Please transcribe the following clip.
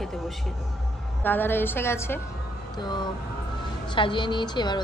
খেতে বসিয়ে দেবো। দাদারা এসে গেছে, তো সাজিয়ে নিয়েছি, এবার।